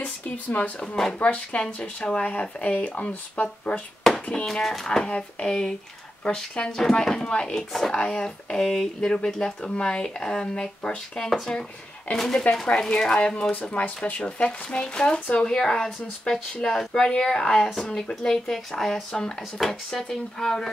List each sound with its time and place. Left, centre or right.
0.0 s speech: left
4.1 s hands: centre
4.5 s speech: centre
11.1 s speech: centre
13.5 s speech: left
15.4 s speech: centre
16.7 s speech: centre